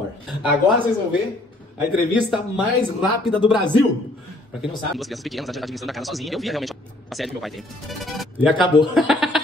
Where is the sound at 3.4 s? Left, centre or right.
Centre.